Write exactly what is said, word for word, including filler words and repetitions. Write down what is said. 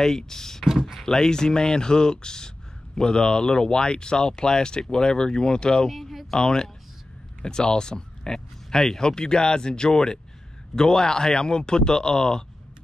Baits, lazy man hooks with a little white soft plastic, whatever you want to throw on it. It's awesome. Hey, hope you guys enjoyed it. Go out. Hey, I'm gonna put the uh,